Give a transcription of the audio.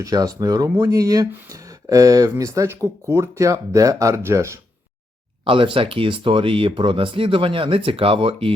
Сучасної Румунії, в містечку Куртя де Арджеш. Але всякі історії про наслідування не цікаво і